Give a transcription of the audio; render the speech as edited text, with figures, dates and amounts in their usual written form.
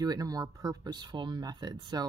Do it in a more purposeful method. So